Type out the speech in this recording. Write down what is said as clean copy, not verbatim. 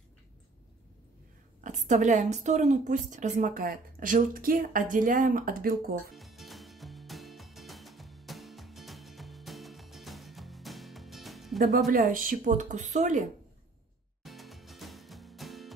Отставляем в сторону, пусть размокает. Желтки отделяем от белков. Добавляю щепотку соли.